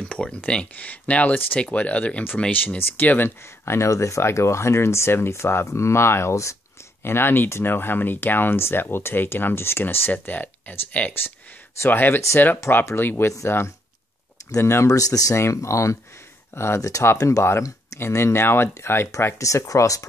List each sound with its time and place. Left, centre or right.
0.1 s speech: centre; by 6.5 s left
7.1 s speech: left
12.5 s speech: left
14.5 s speech: left
14.9 s speech: left
15.3 s speech: left